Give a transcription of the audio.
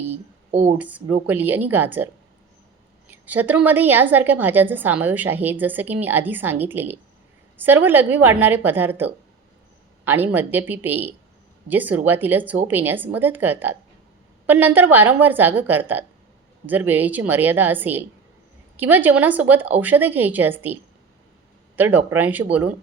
Oats, broccoli आणि गाजर. शत्रूमध्ये यासारख्या भाज्यांचा समावेश आहे. जसं की मी आधी सांगितलेले सर्व लघवी वाढणारे पदार्थ आणि मद्यपी पेये, जे सुरुवातीला झोप येण्यास मदत करतात पण नंतर वारंवार जागं करतात. जर वेळेची मर्यादा असेल किंवा जेवणासोबत औषधं घ्यायची असतील तर डॉक्टरांशी बोलून.